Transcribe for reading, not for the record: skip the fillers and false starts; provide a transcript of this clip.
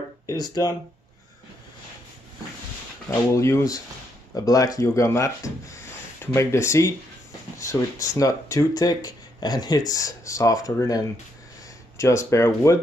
Is done. I will use a black yoga mat to make the seat so it's not too thick and it's softer than just bare wood.